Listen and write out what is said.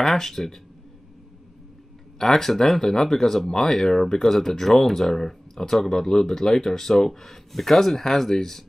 Crashed it accidentally, not because of my error, because of the drone's error. I'll talk about it a little bit later. So because it has these